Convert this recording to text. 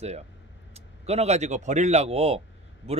끊어가지고 버리려고.